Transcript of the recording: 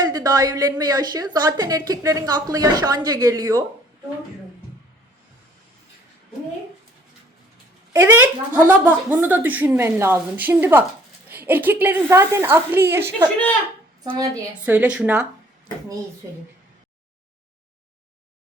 Geldi daha evlenme yaşı. Zaten erkeklerin aklı yaşı anca geliyor. Doğru. Ne? Evet. Hala bak, bunu da düşünmen lazım. Şimdi bak. Erkeklerin zaten akli yaşı... Şunu. Sana diye. Söyle şuna. Neyi söyleyeyim?